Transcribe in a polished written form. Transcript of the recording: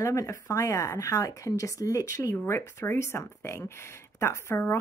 Element of fire and how it can just literally rip through something. That